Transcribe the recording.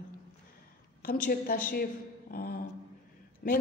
Камчыбек Ташиев.